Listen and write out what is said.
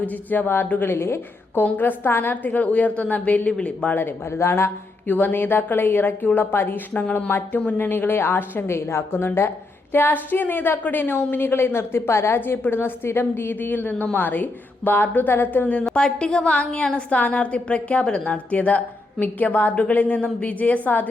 യോജിച്ച വാർഡുകളിലെ കോൺഗ്രസ് സ്ഥാനാർത്ഥികൾ ഉയർത്തുന്ന വെല്ലുവിളി വളരെ വലുതാണ്. യുവനേതാക്കളെ ഇറക്കിയുള്ള പരീക്ഷണങ്ങളും മറ്റു മുന്നണികളെ ആശങ്കയിലാക്കുന്നുണ്ട്. രാഷ്ട്രീയ നേതാക്കളുടെ നോമിനികളെ നിർത്തി പരാജയപ്പെടുന്ന സ്ഥിരം രീതിയിൽ നിന്നും മാറി വാർഡു തലത്തിൽ നിന്ന് പട്ടിക വാങ്ങിയാണ് സ്ഥാനാർത്ഥി പ്രഖ്യാപനം നടത്തിയത്. മിക്ക വാർഡുകളിൽ നിന്നും വിജയ സാധ്യത.